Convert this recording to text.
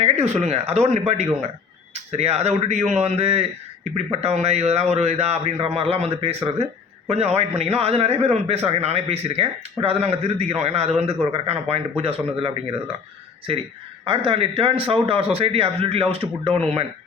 Negative சொல்லுங்கள், அதோடு நிப்பாட்டிக்கோங்க, சரியா? அதை விட்டுட்டு இவங்க வந்து இப்படிப்பட்டவங்க, இதெல்லாம் ஒரு இதா அப்படின்ற மாதிரிலாம் வந்து பேசுகிறது கொஞ்சம் அவாய்ட் பண்ணிக்கணும். அது நிறைய பேர் வந்து பேசுகிறாங்க, நானே பேசியிருக்கேன். பட் அதை நாங்கள் திருத்திக்கிறோம். ஏன்னா அது வந்து ஒரு கரெக்டான பாயிண்ட் பூஜா சொன்னதில்லை அப்படிங்கிறது தான். சரி, அடுத்த and turns out our society absolutely loves to put down women.